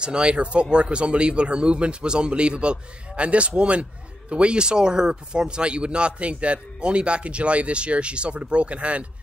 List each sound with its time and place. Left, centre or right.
0.0 s speech: centre